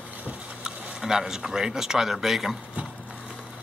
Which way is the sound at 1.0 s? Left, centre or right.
Centre.